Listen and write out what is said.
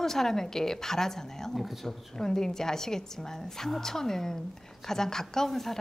사람에게 바라잖아요. 네, 그렇죠, 그렇죠. 그런데 이제 아시겠지만 상처는 가장 가까운 사람.